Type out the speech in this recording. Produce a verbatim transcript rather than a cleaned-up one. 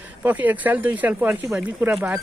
पछि एक साल दुई साल पर्खी भन्ने कुरा भएको।